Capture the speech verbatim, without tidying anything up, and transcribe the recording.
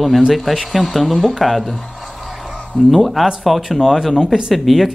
Menos ele está esquentando um bocado. No Asphalt nove eu não percebia que